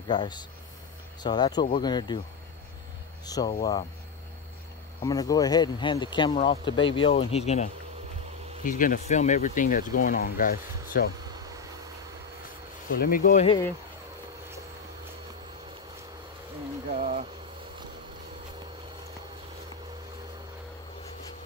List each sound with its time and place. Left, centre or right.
0.1 s speech: centre
3.3 s speech: centre
5.0 s speech: centre; by 11.1 s left
12.9 s speech: left
16.9 s a sound: right